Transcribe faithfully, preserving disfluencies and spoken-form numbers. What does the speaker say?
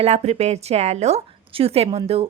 ఎలా ప్రిపేర్ చేయాలో చూసే ముందు.